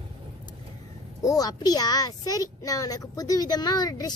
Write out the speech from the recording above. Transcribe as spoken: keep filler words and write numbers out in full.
ஓ அப்படியா, சரி நான் உனக்கு புது விதமா ஒரு ட்ரெஸ்.